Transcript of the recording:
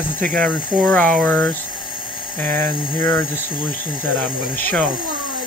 To take it every 4 hours, and here are the solutions that I'm going to show.